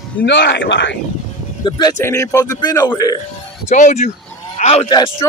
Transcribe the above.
You know I ain't lying. The bitch ain't even supposed to been over here. Told you, I was that strong.